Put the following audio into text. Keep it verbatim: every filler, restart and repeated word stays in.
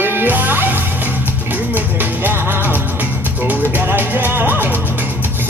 決めてみな。これからが。